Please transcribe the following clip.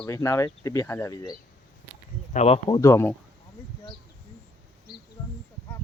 વિહના આવે તે બી હાંજ આવી જાય. આવા હોદવામાં.